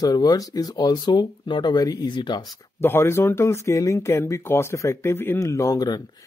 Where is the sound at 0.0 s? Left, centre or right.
Left.